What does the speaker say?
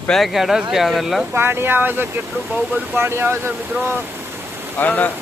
Pack હેડ જ કે એટલે. કેટલું પાણી આવે છે, કેટલું બહુ બધું પાણી આવે છે મિત્રો. અને.